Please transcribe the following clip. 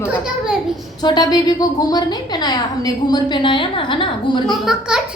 छोटा बेबी. छोटा बेबी को घूमर नहीं पहनाया हमने? घूमर पहनाया ना, है ना? घूमर दिखा. मम्मा.